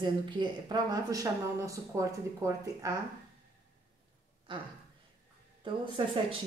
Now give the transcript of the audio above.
Dizendo que é para lá, vou chamar o nosso corte de corte A, A. Então, essa setinha.